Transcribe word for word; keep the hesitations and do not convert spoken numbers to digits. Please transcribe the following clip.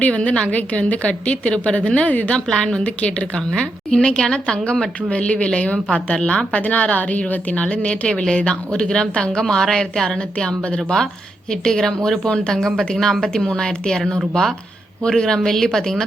எப்படி வந்து நகைக்கு வந்து கட்டி திருப்புறதுன்னு இதுதான் பிளான் வந்து கேட்டிருக்காங்க. இன்றைக்கான தங்கம் மற்றும் வெள்ளி விலையும் பார்த்துடலாம். பதினாறு ஆறு இருபத்தி நாலு நேற்றைய விலை தான். ஒரு கிராம் தங்கம் ஆறாயிரத்தி அறநூற்றி ஐம்பது ரூபா. எட்டு கிராம் ஒரு பவுன் தங்கம் பார்த்திங்கன்னா ஐம்பத்தி மூணாயிரத்தி இரநூறுபா. ஒரு கிராம் வெள்ளி பார்த்திங்கன்னா.